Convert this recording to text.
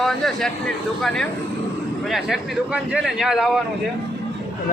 છે શેઠની દુકાને. અહીંયા શેઠની દુકાન છે ને, ત્યાં જ આવવાનું છે.